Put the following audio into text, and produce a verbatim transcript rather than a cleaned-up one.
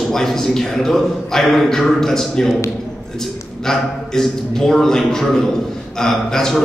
Wife is in Canada. I would encourage, that's, you know, it's, that is borderline criminal. Uh, that's where.